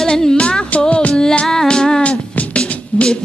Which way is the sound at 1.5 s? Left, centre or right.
Centre.